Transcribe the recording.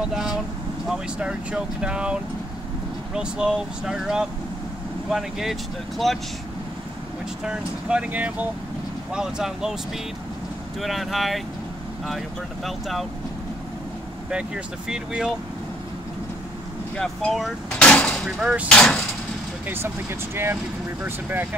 Down, always start choke down, real slow, start her up. You want to engage the clutch, which turns the cutting anvil while it's on low speed. Do it on high, you'll burn the belt out. Back here's the feed wheel. You got forward, reverse. So in case something gets jammed, you can reverse it back.